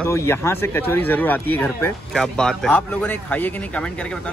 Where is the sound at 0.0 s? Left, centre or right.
Centre.